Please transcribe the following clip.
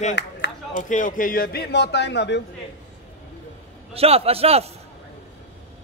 Okay. You have a bit more time, Nabil. Ashraf, Ashraf.